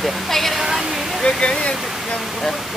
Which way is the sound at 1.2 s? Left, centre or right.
Left.